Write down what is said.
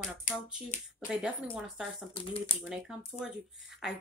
To approach you, but they definitely want to start something new with you. When they come towards you, I